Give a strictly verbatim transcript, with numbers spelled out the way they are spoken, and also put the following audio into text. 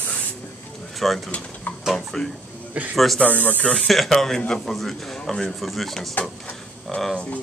Trying to pump fake. First time in my career I'm in the position. I'm in position. So. Um,